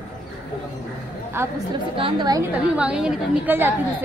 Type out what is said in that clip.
आप उस तरफ से कान दबाएंगे तभी मांगेंगे, नहीं तो निकल जाती दूसरे।